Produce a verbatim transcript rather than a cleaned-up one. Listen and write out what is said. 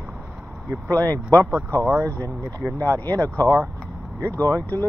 You're playing bumper cars, and if you're not in a car, you're going to lose.